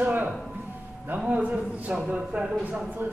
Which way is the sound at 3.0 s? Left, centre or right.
Right.